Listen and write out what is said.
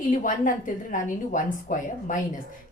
ಇಲ್ಲಿ ಒನ್ ಅಂತ ಹೇಳಿದ್ರೆ ನಾನು ಇನ್ನು one square minus.